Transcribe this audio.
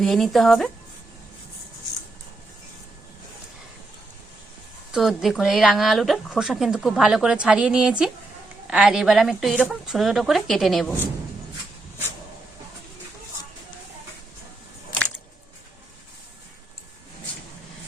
ধুয়ে নিতে হবে। তো দেখুন, এই রাঙা আলুটার খোসা কিন্তু খুব ভালো করে ছাড়িয়ে নিয়েছি। আর এবার আমি একটু এরকম ছোটো ছোটো করে কেটে নেব।